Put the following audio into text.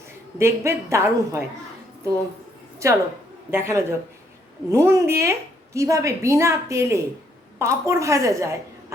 দেখবে দারুণ হয়। তো চলো দেখানো যাক নুন দিয়ে কিভাবে বিনা তেলে পাঁপড় ভাজা যায়।